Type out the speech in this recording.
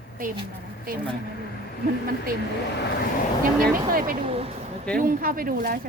เต็มแล้วนะเต็มใช่ไหมลุงมันเต็มหรือยังไม่เคยไปดู ไม่เต็ม ลุงเข้าไปดูแล้วใช่